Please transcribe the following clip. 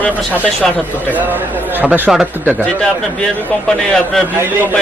আপনার 2778 টাকা। 2778 টাকা। যেটা আপনার বিআরবি কোম্পানি, আপনার বিজলি কোম্পানি।